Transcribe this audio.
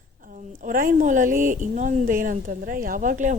Orion ಮಾಲಲ್ಲಿ ಇನ್ನೊಂದು ಏನಂತಂದರೆ, ಯಾವಾಗಲೇ.